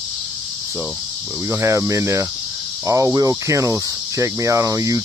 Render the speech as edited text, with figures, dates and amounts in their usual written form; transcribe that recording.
So, but we're gonna have them in there. Allwheel Kennels. Check me out on YouTube.